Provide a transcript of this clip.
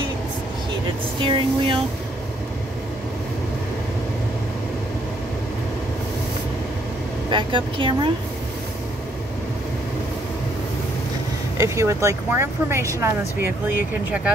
Heated steering wheel, backup camera. If you would like more information on this vehicle, you can check out